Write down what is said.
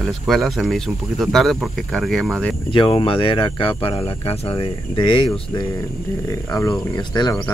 La escuela se me hizo un poquito tarde porque cargué madera. Llevo madera acá para la casa de ellos, hablo de doña Estela, ¿verdad?